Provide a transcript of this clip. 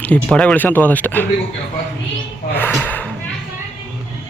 ಈ ಪಡೆ ಉಳಿಸ್ಕೊಂತ ಹೋದಷ್ಟೆ.